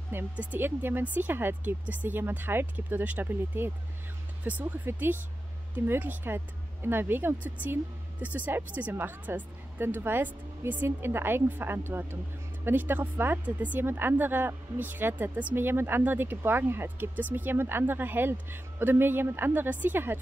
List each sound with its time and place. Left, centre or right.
0.1 s speech: right